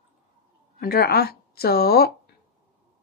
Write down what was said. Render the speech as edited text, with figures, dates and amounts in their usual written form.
往这儿啊，走。